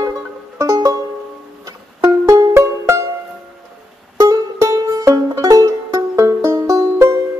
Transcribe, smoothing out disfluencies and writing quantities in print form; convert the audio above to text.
(no speech)